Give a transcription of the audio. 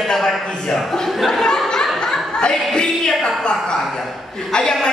Давать нельзя. А ведь примета плохая. А я.